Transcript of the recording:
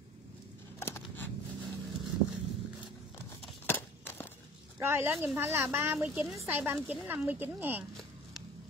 Rồi lên dùm Thanh là 39, size 39 59 ngàn.